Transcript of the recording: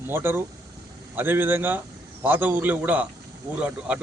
Motor, అదేవిధంగా పాత ఊర్లో కూడా ఊరు అటు.